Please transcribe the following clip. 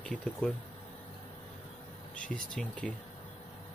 Такой чистенький.